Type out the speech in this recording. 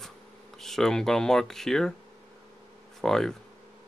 So I'm gonna mark here 5.